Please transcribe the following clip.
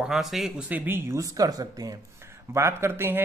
वहां से उसे भी यूज कर सकते हैं। बात करते हैं।